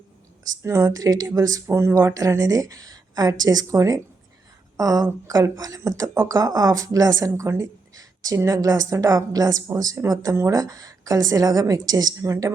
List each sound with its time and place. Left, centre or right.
0.6 s speech: right
0.9 s speech: right
1.6 s speech: right
7.4 s a sound: right
8.4 s speech: right
10.5 s speech: right
12.2 s speech: right